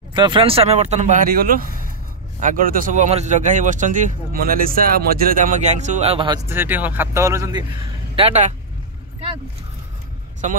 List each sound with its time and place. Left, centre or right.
0.1 s speech: centre
8.2 s speech: right
10.4 s speech: right